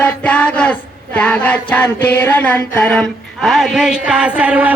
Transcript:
त्यागस त्यागाच्छांतिरनंतरम अद्वेष्टा सर्व.